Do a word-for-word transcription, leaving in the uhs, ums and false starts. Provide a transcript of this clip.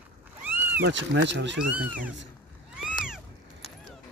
Bak çıkmaya çalışıyor zaten kendisi.